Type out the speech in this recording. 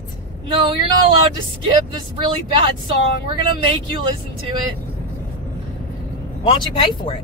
No, you're not allowed to skip this really bad song. We're going to make you listen to it. Why don't you pay for it?